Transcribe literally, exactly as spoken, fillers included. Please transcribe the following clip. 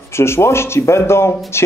W przyszłości będą